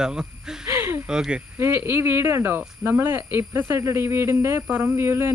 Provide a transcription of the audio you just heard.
Okay. ഈ വീട് കണ്ടോ, നമ്മള് ഇപ്പുറ സൈഡിലൂടെ ഈ വീടിന്റെ പുറം വ്യൂവിൽ.